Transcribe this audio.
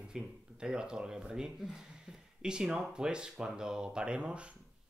En fin, te llevas todo lo que hay por allí. Y si no, pues cuando paremos.